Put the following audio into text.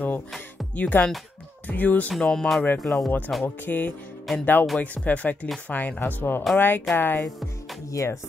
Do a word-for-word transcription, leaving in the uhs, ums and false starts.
So you can use normal regular water, okay, and that works perfectly fine as well. All right guys, yes.